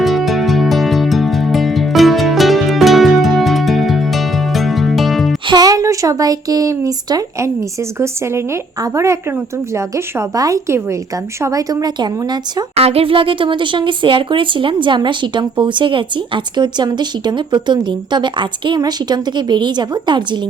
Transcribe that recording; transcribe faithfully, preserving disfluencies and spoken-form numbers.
Hello সবাইকে, mister and Mrs Ghosh চ্যানেলের আবারও একটা নতুন ভ্লগে সবাইকে welcome. সবাই তোমরা কেমন আছো? আগের ভ্লগে তোমাদের সঙ্গে শেয়ার করেছিলাম যে আমরা সিটং পৌঁছে গেছি। আজকে হচ্ছে আমাদের সিটংয়ের প্রথম দিন, তবে আজকেই আমরা সিটং থেকে বেরিয়ে যাব দার্জিলিং।